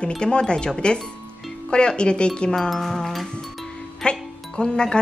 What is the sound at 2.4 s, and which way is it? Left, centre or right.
Music, centre.